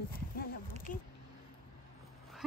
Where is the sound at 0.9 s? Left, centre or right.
Left.